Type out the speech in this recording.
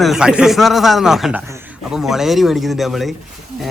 Success എന്ന് പറഞ്ഞ സാധനം നോക്കണ്ട. അപ്പോൾ മുളയരി മേടിക്കുന്നുണ്ട് നമ്മൾ.